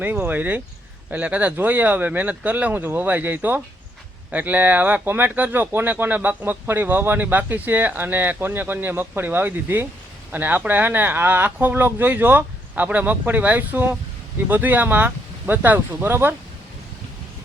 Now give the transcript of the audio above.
નહીં વવાઈ રહી. એટલે કદાચ જોઈએ હવે મહેનત કરી લે હું, જો વવાઈ જાય તો. એટલે હવે કોમેન્ટ કરજો કોને કોને મગફળી વાવવાની બાકી છે અને કોને કોને મગફળી વાવી દીધી. અને આપણે હે ને આ આખો બ્લોગ જોઈજો, આપણે મગફળી વાવીશું એ બધું આમાં બતાવશું, બરોબર?